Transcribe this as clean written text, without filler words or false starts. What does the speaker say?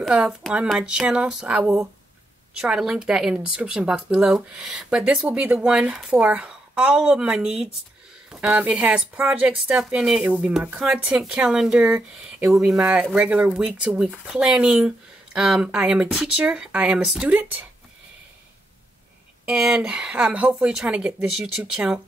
Of on my channel, so I will try to link that in the description box below. But this will be the one for all of my needs. It has project stuff in it. It will be my content calendar. It will be my regular week-to-week planning. I am a teacher. I am a student. And I'm hopefully trying to get this YouTube channel